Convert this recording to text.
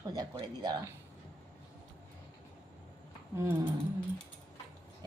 সোজা করে দিই, দাঁড়া। হুম।